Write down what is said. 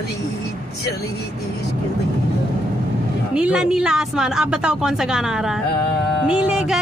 नीला नीला आसमान। अब बताओ कौन सा गाना आ रहा है? नीले।